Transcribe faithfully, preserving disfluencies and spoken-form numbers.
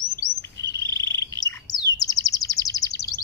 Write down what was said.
(no speech)